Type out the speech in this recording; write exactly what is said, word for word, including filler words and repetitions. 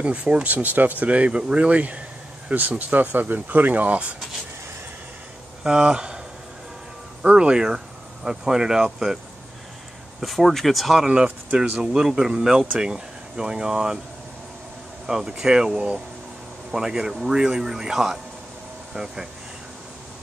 And forge some stuff today, but really there's some stuff I've been putting off. Uh, earlier I pointed out that the forge gets hot enough that there's a little bit of melting going on of the Kaowool when I get it really, really hot. Okay.